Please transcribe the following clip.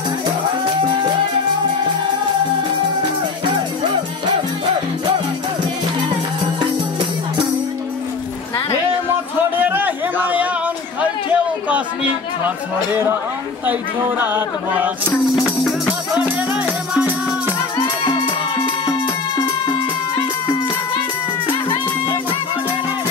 हे म छोडेर हे माया अन्थै थ्यौ कस्मी, घर छोडेर अन्तै थ्यौ रात बस। म छोडेर हे माया।